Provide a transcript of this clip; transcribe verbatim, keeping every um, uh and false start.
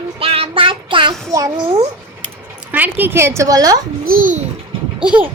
ভাত খাইছি আমি। আর কি খেয়েছো বলো? জি।